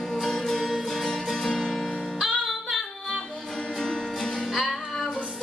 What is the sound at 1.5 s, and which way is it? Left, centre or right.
Music, centre.